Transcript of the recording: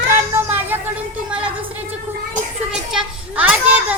मित्रांनो, माझ्याकडून तुम्हाला दसऱ्याची खूप खूप शुभेच्छा. आज आहे.